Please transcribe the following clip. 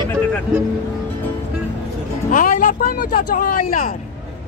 A bailar pues, muchachos, a bailar.